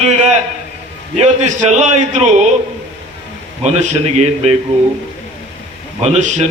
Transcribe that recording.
ಇದೆ. ಇವತ್ತಿಷ್ಟೆಲ್ಲ ಇದ್ರೂ ಮನುಷ್ಯನಿಗೆ ಏನ್ ಬೇಕು? ಮನುಷ್ಯನ.